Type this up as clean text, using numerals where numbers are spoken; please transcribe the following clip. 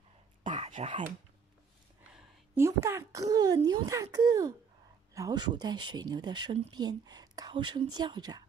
打着鼾。牛大个，牛大个！老鼠在水牛的身边高声叫着。